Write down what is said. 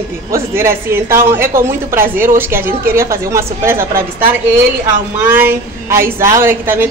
Posso dizer assim. Então é com muito prazer hoje que a gente queria fazer uma surpresa para visitar ele, a mãe, a Isaura, que também.